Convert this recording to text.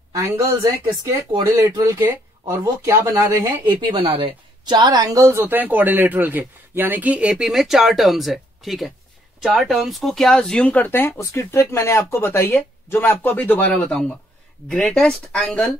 Angles हैं किसके? Quadrilateral के, और वो क्या बना रहे हैं? एपी बना रहे हैं। चार एंगल्स होते हैं क्वाड्रिलेटरल के, यानी कि एपी में चार टर्म्स है, ठीक है। चार टर्म्स को क्या अज्यूम करते हैं उसकी ट्रिक मैंने आपको बताई है, जो मैं आपको अभी दोबारा बताऊंगा। Greatest angle.